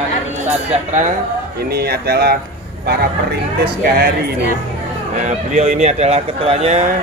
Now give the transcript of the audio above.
Indonesia Sejahtera. Ini adalah para perintis Gahari ini. Nah, beliau ini adalah ketuanya.